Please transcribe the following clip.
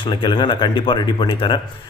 கேளுங்க, நான் கண்டிப்பாக ரெடி பண்ணி தரேன்.